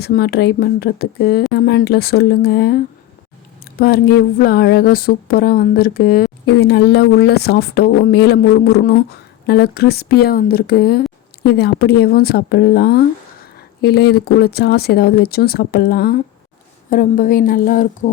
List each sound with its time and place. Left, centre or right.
0.0 s speech: left